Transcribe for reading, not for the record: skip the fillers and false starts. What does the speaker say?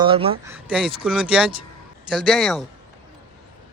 સવારમાં ત્યાં સ્કૂલનું ત્યાં જ. જલ્દી અહીં આવો.